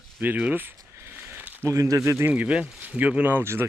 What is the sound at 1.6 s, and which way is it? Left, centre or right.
Speech, right.